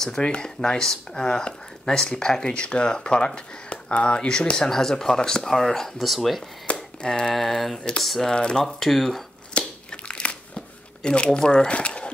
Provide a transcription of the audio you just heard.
It's a very nice, nicely packaged product. Usually Sennheiser products are this way, and it's not too, over.